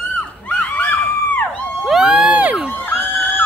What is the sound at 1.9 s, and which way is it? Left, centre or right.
Crowd, centre.